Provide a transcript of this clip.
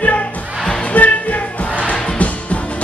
Limpio.